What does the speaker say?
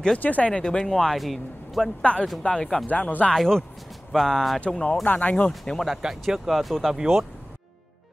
Chiếc xe này từ bên ngoài thì vẫn tạo cho chúng ta cái cảm giác nó dài hơn và trông nó đàn anh hơn nếu mà đặt cạnh chiếc Toyota Vios.